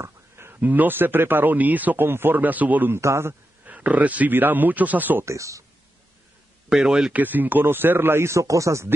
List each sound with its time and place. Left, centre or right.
0.0 s speech: right
3.0 s speech: right
3.6 s speech: centre
5.2 s speech: right
6.7 s speech: centre; by 8.9 s right